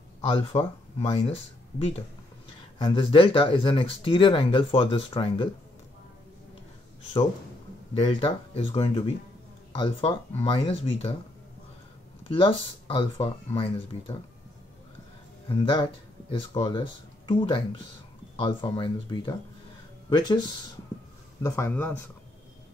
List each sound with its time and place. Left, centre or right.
0.2 s speech: left
8.0 s speech: left
12.3 s speech: left
15.4 s speech: left